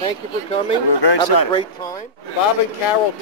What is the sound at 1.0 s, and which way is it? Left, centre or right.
Speech, left.